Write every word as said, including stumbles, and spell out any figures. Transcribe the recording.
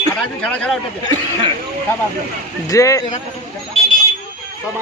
যে।